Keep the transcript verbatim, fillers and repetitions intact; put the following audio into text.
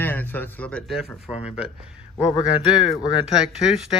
So it's a little bit different for me, but what we're gonna do, we're gonna take two stands.